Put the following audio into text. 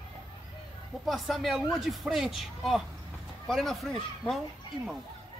Vou passar meia lua de frente, ó. Parei na frente, mão e mão.